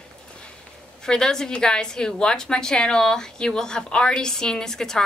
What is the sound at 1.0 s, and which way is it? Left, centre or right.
A woman's voice, centre.